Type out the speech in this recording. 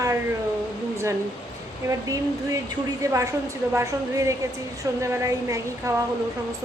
আর loose হানি। এবার ডিম ধুয়ে ঝুড়িতে বাসন ছিল, বাসন ধুয়ে রেখেছি। সন্ধ্যাবেলায় এই ম্যাগি খাওয়া হলো, সমস্ত।